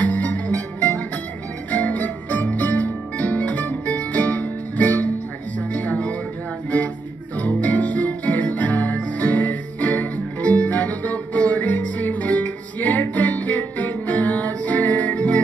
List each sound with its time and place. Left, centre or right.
0.0 s music: left
7.3 s music: left